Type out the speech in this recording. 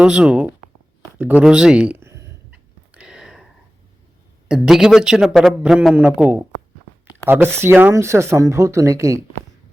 రోజు గురూజీ దిగివచ్చిన పరబ్రహ్మమునకు అగస్త్యాంశ సంభూతునికి.